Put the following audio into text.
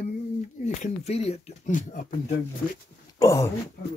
You can vary it up and down a bit. Oh.